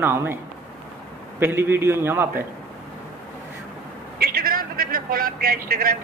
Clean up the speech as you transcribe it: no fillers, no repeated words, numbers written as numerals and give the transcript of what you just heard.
ना मैं पहली वीडियो ही है वहाँ पे। इंस्टाग्राम पे कितना फॉलो अप किया इंस्टाग्राम?